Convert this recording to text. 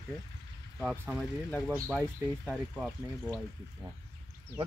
तो आप समझिए लगभग 22-23 तारीख को आपने ये बुआई की थी। हाँ।